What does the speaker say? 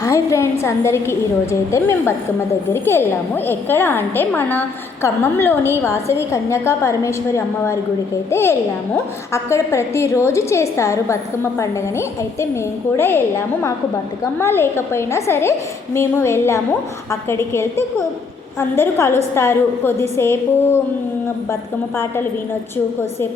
Hi friends, అందరికీ ఈరోజైతే మేము బతుకమ్మ దగ్గరికి వెళ్ళాము. ఎక్కడ అంటే మన ఖమ్మంలోని వాసవి కన్యకా పరమేశ్వరి అమ్మవారి గుడికి అయితే వెళ్ళాము. అక్కడ ప్రతిరోజు చేస్తారు బతుకమ్మ పండుగని. అయితే మేము కూడా వెళ్ళాము. మాకు బతుకమ్మ లేకపోయినా సరే మేము వెళ్ళాము. అక్కడికి వెళ్తే అందరూ కలుస్తారు, కొద్దిసేపు బతుకమ్మ పాటలు వినొచ్చు, కొద్దిసేపు.